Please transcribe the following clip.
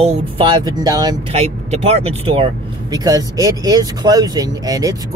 Old five and dime type department store, because it is closing and it's